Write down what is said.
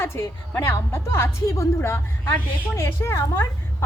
আছে, মানে আমরা তো আছি বন্ধুরা। আর দেখুন এসে আমার।